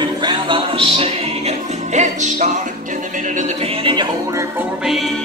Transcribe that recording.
Round I sing. It started in the middle of the pen and you hold her for me.